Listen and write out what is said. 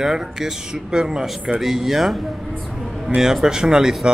Mirad qué super mascarilla me ha personalizado.